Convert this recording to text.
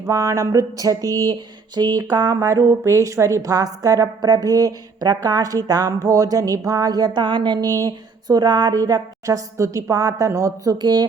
निर्वाणमृच्छति. श्रीकामरूपेश्वरि भास्करप्रभे प्रकाशिताम्भोजनिभायतानने सुरारिरक्षस्तुतिपातनोत्सुके.